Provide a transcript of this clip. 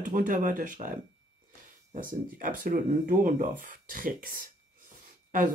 Drunter weiterschreiben. Das sind die absoluten Dorendorf-Tricks. Also.